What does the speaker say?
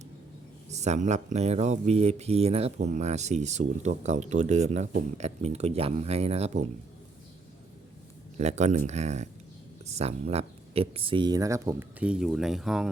สำหรับในรอบ VIP นะครับผมมา 40 ตัวเก่าตัวเดิมนะครับผมแอดมินก็ย้ำให้นะครับผม และก็ 15สำหรับ FC นะครับผมที่อยู่ในห้อง